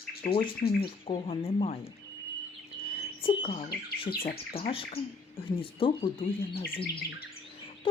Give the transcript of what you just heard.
точно ні в кого немає. Цікаво, що ця пташка гніздо будує на землі.